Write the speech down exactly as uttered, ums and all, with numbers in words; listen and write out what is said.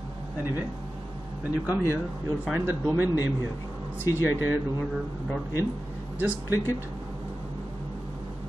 Anyway, when you come here, you will find the domain name here, C G I T I dot in. Just click it.